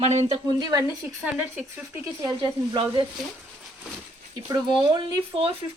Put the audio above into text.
మనం ఇంతకుముందు ఇవన్నీ 600, 650కి సేల్ చేసిన బ్లౌజెస్ ఇప్పుడు ఓన్లీ 450.